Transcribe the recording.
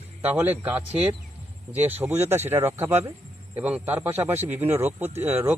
তাহলে গাছের যে সবুজতা সেটা রক্ষা পাবে এবং তার পাশাপাশি বিভিন্ন রোগ।